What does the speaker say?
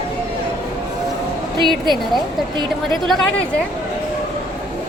Treat देणार आहे. तर ट्रीटमध्ये तुला काय खायचं आहे?